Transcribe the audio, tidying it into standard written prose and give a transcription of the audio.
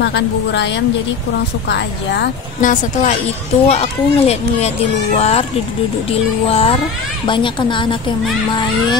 Makan bubur ayam jadi kurang suka aja. Nah, setelah itu aku ngeliat-ngeliat di luar, duduk-duduk di luar, banyak anak-anak yang main-main.